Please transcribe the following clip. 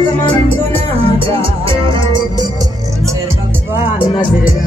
Abbandonata, non serve a fare una serenata.